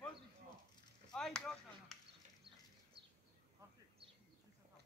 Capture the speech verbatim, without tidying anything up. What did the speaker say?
Ajde, odbrana.